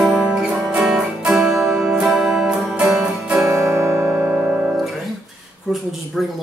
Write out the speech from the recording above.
Okay. Of course, we'll just bring them